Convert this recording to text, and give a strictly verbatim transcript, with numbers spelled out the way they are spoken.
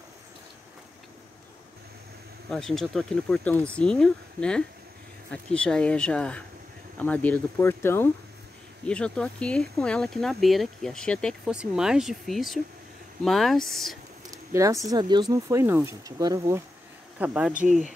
Ó, gente, já tô aqui no portãozinho, né? Aqui já é já a madeira do portão. E já tô aqui com ela aqui na beira aqui. Achei até que fosse mais difícil, mas graças a Deus não foi não, gente. Agora eu vou acabar de